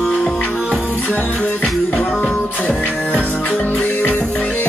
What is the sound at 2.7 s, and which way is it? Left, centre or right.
Music, left.